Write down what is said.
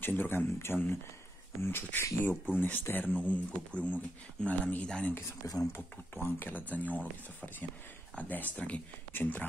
Centrocampo, cioè un Ciocci oppure un esterno comunque, oppure uno che una alla Mkhitaryan che sappia fare un po' tutto, anche alla Zaniolo che sa fare sia a destra che centrale.